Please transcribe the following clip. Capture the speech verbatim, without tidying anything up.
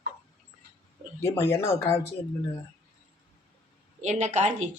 ஏம்மா எண்ணெய் காய்ச்சி என்ன? எண்ணெய் காஞ்சிச்சு.